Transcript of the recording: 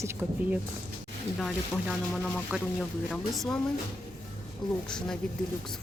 Копійок. Далі поглянемо на макаронні вироби з вами. Локшина від Deluxe.